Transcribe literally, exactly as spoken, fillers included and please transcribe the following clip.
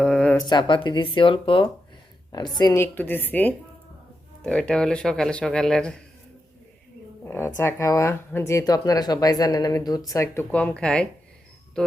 চাপাতি দিছি অল্প, আর চিনি একটু দিছি। তো এটা হলো সকালে সকালের চা খাওয়া। যেহেতু আপনারা সবাই জানেন আমি দুধ চা একটু কম খাই। তো।